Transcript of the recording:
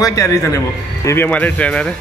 क्या रीज़न है वो। ये भी हमारे ट्रेनर है।